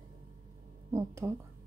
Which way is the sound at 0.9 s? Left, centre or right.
Centre.